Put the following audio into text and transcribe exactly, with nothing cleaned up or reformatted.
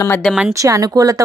మధ్య మంచి అనుకూలత.